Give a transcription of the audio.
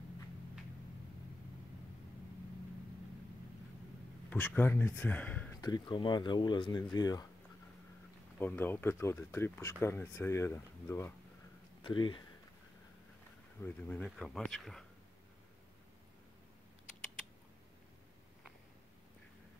Puškarnice, tri komada, ulazni dio, onda opet ovdje tri puškarnice, 1, 2, 3. Vidim i neka mačka.